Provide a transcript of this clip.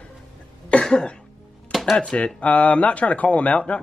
That's it. I'm not trying to call them out. Not